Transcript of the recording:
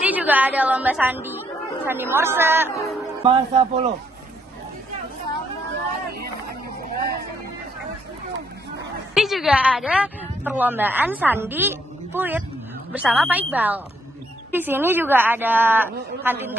Ini juga ada lomba sandi Morse. 10. Ini juga ada perlombaan sandi pluit bersama Pak Iqbal. Di sini juga ada kantin.